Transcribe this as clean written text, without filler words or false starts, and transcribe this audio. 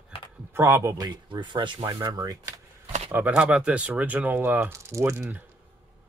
Probably refresh my memory. But how about this original wooden